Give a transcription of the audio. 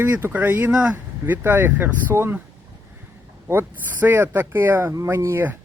Привіт, Україна! Вітає Херсон. От це таке мені.